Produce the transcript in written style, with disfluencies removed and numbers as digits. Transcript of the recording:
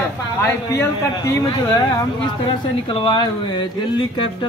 IPL का team जो है हम इस तरह से निकलवाए हुए हैं। दिल्ली कैपिटल।